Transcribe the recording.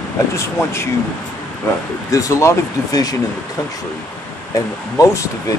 I just want you, there's a lot of division in the country, and most of it